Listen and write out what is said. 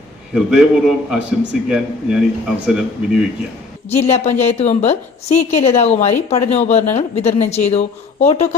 ഹൃദയപൂർവ്വം ആശംസിക്കാൻ ഞാൻ ഈ അവസരം വിനിയോഗിക്കുകയാണ്. ജില്ലാ പഞ്ചായത്ത് member CK Lathakumari പഠനോപകരണങ്ങൾ വിതരണം ചെയ്തു. ഓട്ടോ.